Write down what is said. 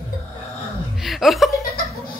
Oh.